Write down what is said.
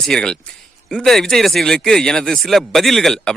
ரசிகர்கள், இந்த விஜய் ரசிகர்களுக்கு எனது சில பதில்கள்.